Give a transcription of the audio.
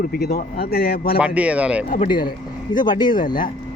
പിടിപ്പിക്കുന്നു. അങ്ങനെ പല ബഡ് ചെയ്താലേ. ബഡ് ചെയ്താൽ. ഇത് ബഡ് ചെയ്തതല്ല.